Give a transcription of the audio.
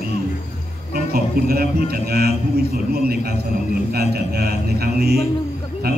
ต้องขอบคุณคณะผู้จัดงานผู้มีส่วนร่วมในการสนับสนุนการจัดงานในครั้งนี้ ทั้ง